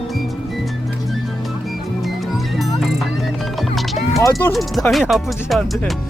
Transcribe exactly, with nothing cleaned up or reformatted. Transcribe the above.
아, 떨어지면 당연히 아프지. 안 돼.